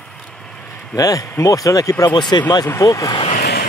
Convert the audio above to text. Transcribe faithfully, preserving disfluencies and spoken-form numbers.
Né? Mostrando aqui para vocês mais um pouco.